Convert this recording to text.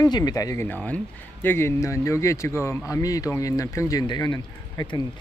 평지입니다. 여기는 여기 있는 여기에 지금 아미동에 있는 평지인데, 여기는 하여튼.